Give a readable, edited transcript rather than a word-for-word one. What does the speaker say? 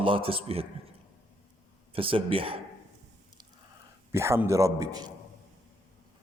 Allah'ı tesbih etmek. Fesebbih bihamdi rabbik.